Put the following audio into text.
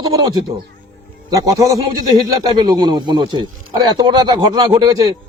মনে হচ্ছে তো, যা কথা কথা শোনা উচিত হিটলার টাইপের লোক মনে হচ্ছে। আরে এত বড় একটা ঘটনা ঘটে গেছে।